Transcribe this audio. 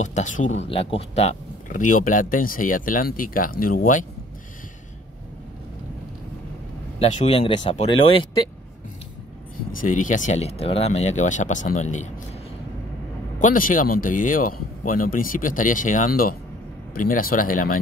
Costa sur, la costa rioplatense y atlántica de Uruguay. La lluvia ingresa por el oeste y se dirige hacia el este, ¿verdad? A medida que vaya pasando el día. ¿Cuándo llega a Montevideo? Bueno, en principio estaría llegando primeras horas de la mañana.